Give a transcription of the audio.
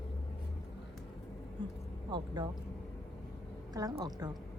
ออกดอกกำลังออกดอก